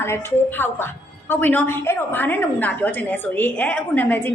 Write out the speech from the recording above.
လည်းထိုးဖောက်ပါ။ဟုတ်ပြီနော်။အဲ့တော့ဘာနဲ့နမူနာပြောချင်လဲဆိုရင်အခုနာမည်ကြီး